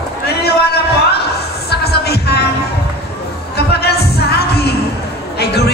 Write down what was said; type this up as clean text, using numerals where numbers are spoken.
Naniniwala po sa kasabihan, kapag ang saging ay green.